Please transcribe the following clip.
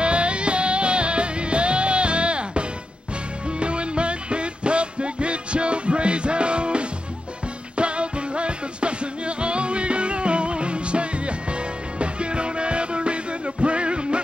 Yeah. I know it might be tough to get your praise on. Trials of life and stressing you all week long. Say, you don't have a reason to praise him.